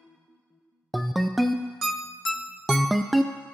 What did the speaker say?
(no speech)